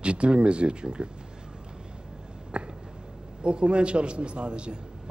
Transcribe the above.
Ciddi bir meziyet çünkü. Okumaya çalıştım sadece.